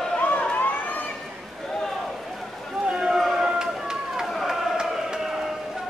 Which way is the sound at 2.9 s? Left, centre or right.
Centre.